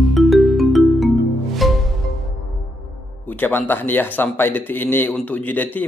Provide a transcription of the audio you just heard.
Ucapan tahniah sampai detik ini untuk JDT.